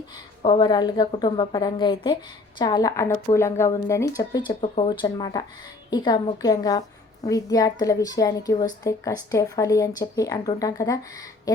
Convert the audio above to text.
ఓవరాల్గా కుటుంబ పరంగా అయితే చాలా అనుకూలంగా ఉందని చెప్పుకోవచ్చు అనమాట. ఇక ముఖ్యంగా విద్యార్థుల విషయానికి వస్తే కష్టే ఫలి అని చెప్పి అంటుంటాం కదా.